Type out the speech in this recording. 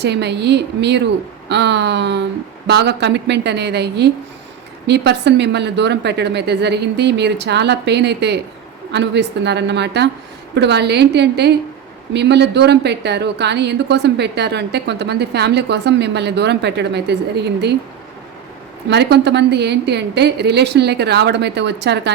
అయ్యి మీరు బాగా కమిట్మెంట్ అనేది అయ్యి మీ పర్సన్ మిమ్మల్ని దూరం పెట్టడం అయితే జరిగింది. మీరు చాలా పెయిన్ అయితే అనుభవిస్తున్నారన్నమాట. ఇప్పుడు వాళ్ళు ఏంటి అంటే మిమ్మల్ని దూరం పెట్టారు, కానీ ఎందుకోసం పెట్టారు అంటే కొంతమంది ఫ్యామిలీ కోసం మిమ్మల్ని దూరం పెట్టడం అయితే జరిగింది. మరికొంతమంది ఏంటి అంటే రిలేషన్లోకి రావడం అయితే వచ్చారు. కానీ.